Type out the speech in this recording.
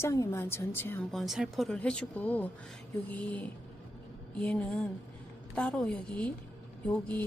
장에만 전체 한번 살포를 해주고, 여기 얘는 따로 여기.